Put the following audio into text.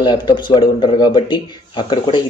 Laptops వాడి ఉంటారు కాబట్టి అక్కడ కూడా.